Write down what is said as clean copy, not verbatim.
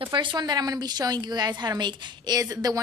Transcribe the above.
The first one that I'm going to be showing you guys how to make is the one